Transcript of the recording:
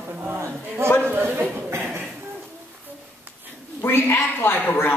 But we act like around.